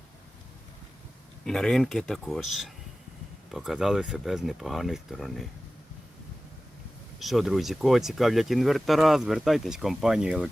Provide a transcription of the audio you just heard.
На ринки також показали себе з непоганої сторони. Що, друзі, кого цікавлять інвертора, звертайтесь в компанію.